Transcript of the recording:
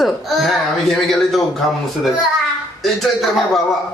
হ্যাঁ, আমি ঘেমে গেলেই তো ঘাম মুছে দেয়। এইটাই তো আমার বাবা।